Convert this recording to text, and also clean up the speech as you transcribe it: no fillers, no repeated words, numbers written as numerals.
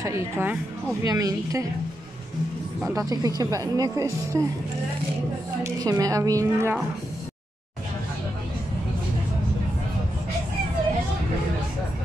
Ito, ovviamente. Guardate qui che belle queste. Che meraviglia.